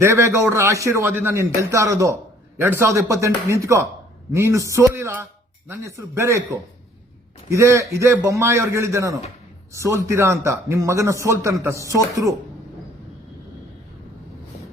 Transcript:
ದೇವೇಗೌಡರ ಆಶೀರ್ವಾದದಿಂದ ನೀನ್ ಗೆಲ್ತಾ ಇರೋದು. 2028 ನಿಂತ್ಕೋ. ನೀನು ಸೋಲಿಲ್ಲ, ನನ್ನ ಹೆಸರು ಬೇರೆ ಇಕ್ಕು. ಇದೇ ಇದೇ ಬೊಮ್ಮಾಯಿ ಅವ್ರಿಗೆ ಹೇಳಿದ್ದೆ ನಾನು, ಸೋಲ್ತೀರಾ ಅಂತ. ನಿಮ್ ಮಗನ ಸೋಲ್ತಾನಂತ, ಸೋತ್ರು.